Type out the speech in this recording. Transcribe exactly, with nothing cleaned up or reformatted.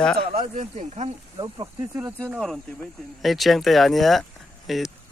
Hei chiang te ania hei.